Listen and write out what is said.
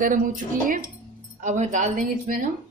गर्म हो चुकी है, अब हम डाल देंगे इसमें हम।